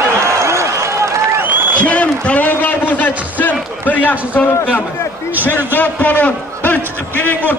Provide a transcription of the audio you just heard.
Kim da'vogar bo'lsa chiqsin, bir yaxshi solim qilamiz. Sherzod polvon bir chiqib keling.